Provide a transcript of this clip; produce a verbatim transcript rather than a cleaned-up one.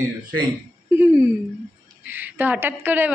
সেই। হুম। তো হঠাৎ করে।